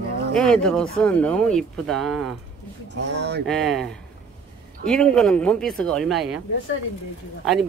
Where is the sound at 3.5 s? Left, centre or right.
Centre.